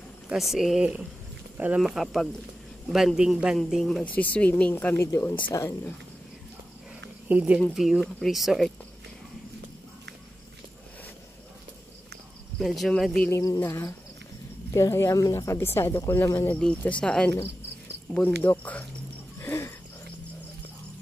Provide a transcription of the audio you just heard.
Kasi para makapag banding-banding, magsiswimming kami doon sa ano, Hidden View Resort. Medyo madilim na. Pero hayaan mo na, kabisado ko naman na dito sa ano, bundok.